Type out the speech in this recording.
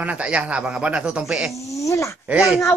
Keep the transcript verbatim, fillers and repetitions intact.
Nak tak payahlah abang. Abang dah tahu tompek eh. Yelah. Eh. Yang.